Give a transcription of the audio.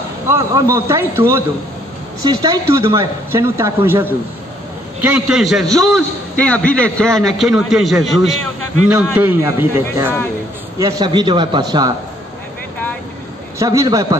Ó, irmão, está em tudo. Você está em tudo, mas você não está com Jesus. Quem tem Jesus tem a vida eterna. Quem não tem Jesus não tem a vida eterna. E essa vida vai passar. Essa vida vai passar.